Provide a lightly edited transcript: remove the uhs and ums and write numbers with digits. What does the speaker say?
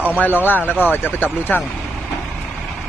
เอาไม้รองล่างแล้วก็จะไปจับรูช่าง